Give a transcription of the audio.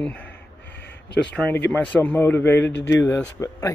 Just trying to get myself motivated to do this, but I